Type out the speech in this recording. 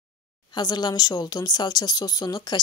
Hazırlamış olduğum salça sosunu